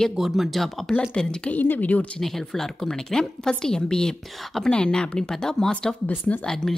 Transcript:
Government job அப்படிலாம் தெரிஞ்சுக்க இந்த வீடியோ ஒரு சின்ன ஹெல்ப்ஃபுல்லாக இருக்கும்னு நினைக்கிறேன். ஃபஸ்ட்டு MBA அப்படின்னா என்ன அப்படின்னு பார்த்தா master of business.